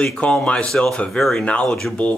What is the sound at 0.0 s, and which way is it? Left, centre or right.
Speech, centre.